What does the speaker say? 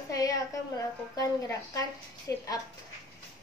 Saya akan melakukan gerakan sit up.